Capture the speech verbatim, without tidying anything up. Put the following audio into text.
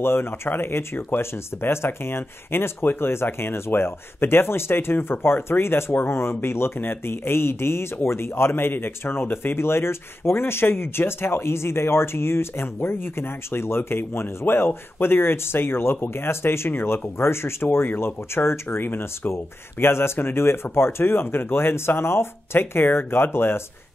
Below, and I'll try to answer your questions the best I can and as quickly as I can as well. But definitely stay tuned for part three. That's where we're gonna be looking at the A E Ds, or the automated external defibrillators. We're gonna show you just how easy they are to use and where you can actually locate one as well, whether you're at, say, your local gas station, your local grocery store, your local church, or even a school. But guys, that's gonna do it for part two. I'm gonna go ahead and sign off. Take care. God bless.